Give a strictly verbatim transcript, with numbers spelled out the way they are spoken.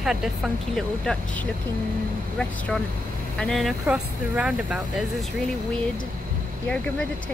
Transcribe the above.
Had a funky little Dutch looking restaurant, and then across the roundabout there's this really weird yoga meditation.